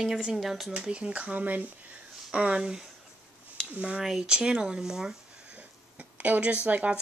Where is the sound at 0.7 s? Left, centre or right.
Right.